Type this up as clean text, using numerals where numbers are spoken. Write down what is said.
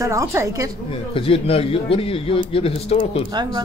I'll take it. Yeah, because you know, what are you? You're the historical. I run.